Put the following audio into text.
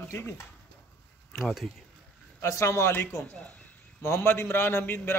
ठीक है। हाँ ठीक है। अस्सलाम वालेकुम, मोहम्मद इमरान हमीद मेरा।